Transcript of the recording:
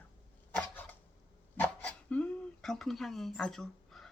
방풍향이 아주.